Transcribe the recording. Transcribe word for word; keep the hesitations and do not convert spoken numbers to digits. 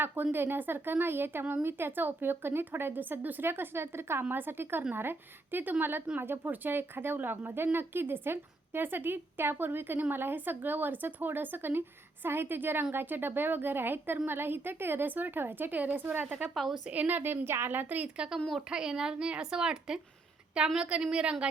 टाकून देण्यासारखं नाही आहे. त्यामुळे मी त्याचा उपयोग करणे थोड्या दिवसात दुसऱ्या कसल्या तरी कामासाठी करणार आहे. ते तुम्हाला माझ्या पुढच्या एखाद्या व्लॉगमध्ये नक्की दिसेल. त्यासाठी त्यापूर्वी कनी मला हे सगळं वरचं थोडंसं कनी साहित्य जे रंगाचे डबे वगैरे आहेत तर मला इथं टेरेसवर ठेवायचे. टेरेसवर आता काय पाऊस येणार नाही, म्हणजे आला तर इतका का मोठा येणार नाही असं वाटते. त्यामुळे कनी मी रंगा.